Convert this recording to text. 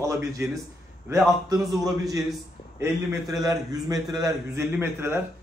Alabileceğiniz ve attığınızı vurabileceğiniz 50 metreler, 100 metreler, 150 metreler.